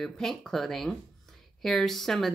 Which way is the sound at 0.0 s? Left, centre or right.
Centre.